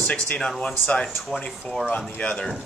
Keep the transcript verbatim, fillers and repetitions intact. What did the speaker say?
sixteen on one side, twenty-four on the other.